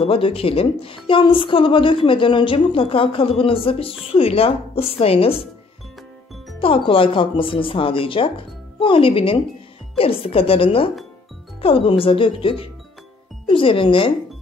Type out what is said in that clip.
Kalıba dökelim. Yalnız kalıba dökmeden önce mutlaka kalıbınızı bir suyla ıslayınız. Daha kolay kalkmasını sağlayacak. Muhallebinin yarısı kadarını kalıbımıza döktük. Üzerine